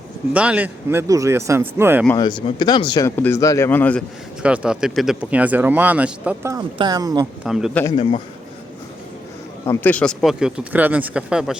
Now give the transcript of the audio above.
Далі не дуже є сенс. Ну, я маю на увазі, ми підемо, звичайно, кудись далі, я маю на увазі, скажете, а ти піди по князя Романа, та там темно, там людей нема. Там тиша, спокій, тут Креденс кафе, бачите.